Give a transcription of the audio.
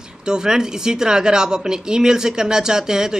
तो फ्रेंड्स, इसी तरह अगर आप अपने ईमेल से करना चाहते हैं तो।